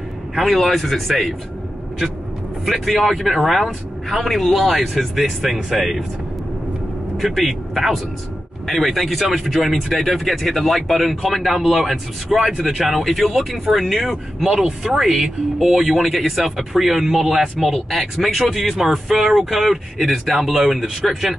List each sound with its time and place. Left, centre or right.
0.4 s speech: centre
2.6 s speech: centre
3.3 s speech: centre
7.3 s speech: centre
14.4 s speech: centre